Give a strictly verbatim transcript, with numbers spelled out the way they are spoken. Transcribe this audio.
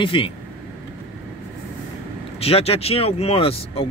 Enfim, já, já tinha algumas,